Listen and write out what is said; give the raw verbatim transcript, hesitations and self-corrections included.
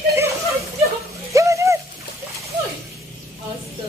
Cepat, cepat.